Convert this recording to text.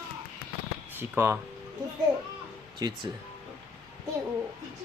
西瓜。第四。橘子。第五。